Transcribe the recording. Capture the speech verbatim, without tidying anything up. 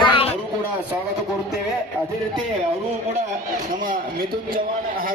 ಅವರು ಕೂಡ ಸ್ವಾಗತ ಕೋರುತ್ತೇವೆ. ಅದೇ ರೀತಿ ಅವರು ಕೂಡ ನಮ್ಮ ಮಿಥುನ್ ಚವಾಣ್.